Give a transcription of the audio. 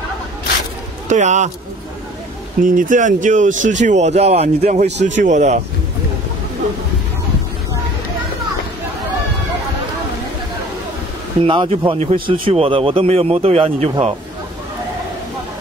豆芽，你这样你就失去我，知道吧？你这样会失去我的。你拿了就跑，你会失去我的。我都没有摸豆芽你就跑。